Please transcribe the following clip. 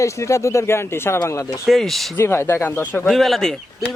23 litre দুধের guarantee সারা বাংলাদেশ। 23? জি ভাই, দেখান দর্শক। দুই বেলা দিয়ে। দুই।